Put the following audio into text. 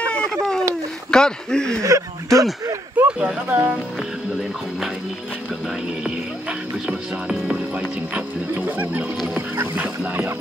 Cut. Tun. Na leng khom nai ni ka ngai ngei e. Christmas zan in loi le pai cheng toh na tou khawm na ho. Phabi dap lai a.